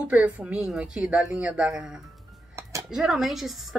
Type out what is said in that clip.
O perfuminho aqui da linha da... Geralmente esses